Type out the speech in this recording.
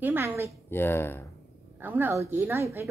Kiếm ăn đi. Dạ. Ông nói ừ chị nói phải.